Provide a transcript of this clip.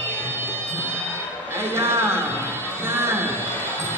អាយ៉ាណែ។